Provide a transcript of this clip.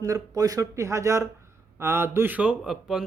আপনার 65,200।